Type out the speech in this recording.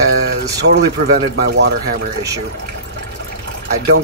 Has totally prevented my waterhammer issue. I don't